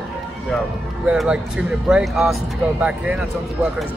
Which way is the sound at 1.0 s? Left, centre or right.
Centre.